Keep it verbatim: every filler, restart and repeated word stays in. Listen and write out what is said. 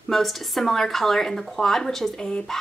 most similar color in the quad, which is a